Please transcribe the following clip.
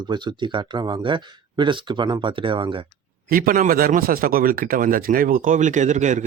போய் சுற்றி காட்டுறேன் வாங்க. வீடியோ ஸ்கிப் பண்ணாம பார்த்துட்டே வாங்க. இப்போ நம்ம தர்மசாஸ்தா கோவில் கிட்ட வந்தாச்சுங்க. இப்போ கோவிலுக்கு எதிர்க்க இருக்க.